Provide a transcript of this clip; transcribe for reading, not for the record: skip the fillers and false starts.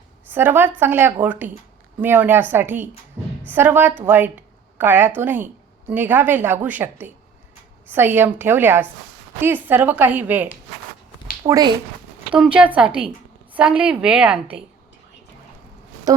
सर्वात चांगल्या गोष्टी मिळवण्यासाठी सर्वात वाईट काळातूनही निघावे लागू शकते. संयम ठेवल्यास ती सर्व काही वेळ पुढे तुमच्यासाठी चांगली वेळ आणते.